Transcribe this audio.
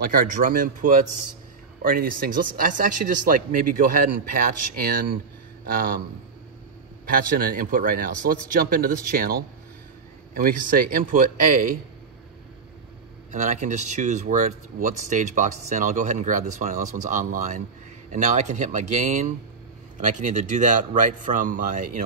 Like our drum inputs or any of these things. Let's actually just like maybe go ahead and patch in an input right now. So let's jump into this channel and we can say input A, and then I can just choose what stagebox it's in. I'll go ahead and grab this one. This one's online. And now I can hit my gain, and I can either do that right from my,